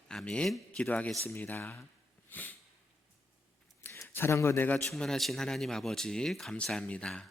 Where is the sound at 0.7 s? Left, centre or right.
Left.